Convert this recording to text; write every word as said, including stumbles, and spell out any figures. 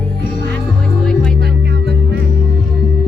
อ่ะสวยสวยไปเติมเก้ามาข้างหน้า